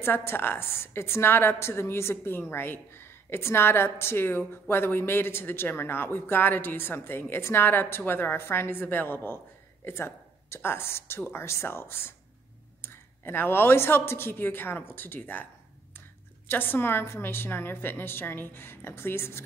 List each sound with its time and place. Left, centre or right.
0.0 s a woman's voice: left
16.4 s a woman's voice: left